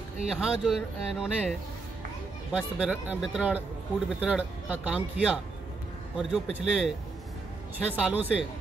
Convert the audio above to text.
यहाँ जो इन्होंने वस्त्र वितरण, फूड वितरण का काम किया और जो पिछले 6 सालों से।